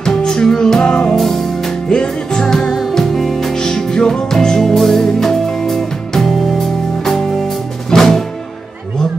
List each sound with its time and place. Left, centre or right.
0.0 s music: centre
1.1 s music: centre
1.9 s music: centre
3.5 s music: centre